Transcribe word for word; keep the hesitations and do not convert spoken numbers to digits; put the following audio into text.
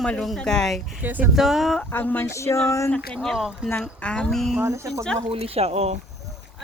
Malunggay. Ito ang mansyon Oo. ng aming Bahala siya pag mahuli siya, oh.